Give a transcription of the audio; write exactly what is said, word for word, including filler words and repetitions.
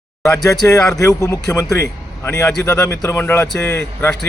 राज्याचे अर्धे उपमुख्यमंत्री आणि अजितदादा मित्रमंडळाचे राष्ट्रीय.